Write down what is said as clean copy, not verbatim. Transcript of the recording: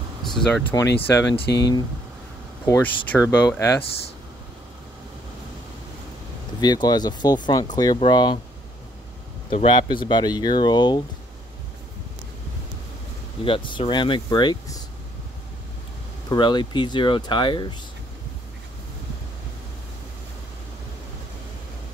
This is our 2017 Porsche Turbo S. The vehicle has a full front clear bra. The wrap is about a year old. You got ceramic brakes, Pirelli P0 tires.